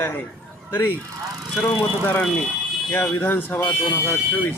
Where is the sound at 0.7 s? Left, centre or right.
Left.